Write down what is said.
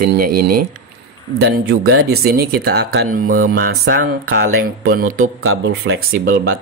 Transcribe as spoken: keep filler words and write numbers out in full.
Ini. Dan juga di sini kita akan memasang kaleng penutup kabel fleksibel.